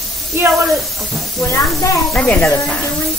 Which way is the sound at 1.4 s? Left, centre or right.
Left.